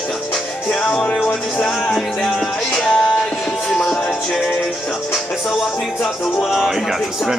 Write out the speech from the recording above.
Yeah, I only want just like that. Yeah, you can see my life change. And so I picked up the work. Oh, he got the spin.